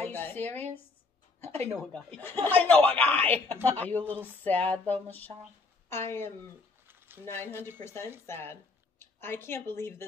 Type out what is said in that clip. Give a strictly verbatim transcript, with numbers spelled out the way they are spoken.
Are you serious? I know a guy. I know a guy. Are you a little sad though, Michelle? I am nine hundred percent sad. I can't believe this.